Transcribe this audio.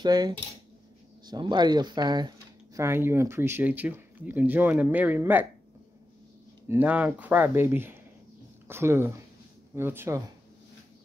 Saying? Somebody will find you and appreciate you. You can join the Mary Mack Non-Crybaby Club. Real tough.